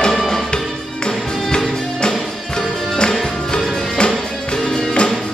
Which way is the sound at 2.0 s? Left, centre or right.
Centre.